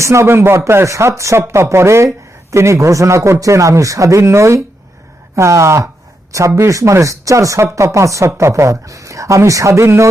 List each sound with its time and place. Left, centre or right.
0.0 s speech: right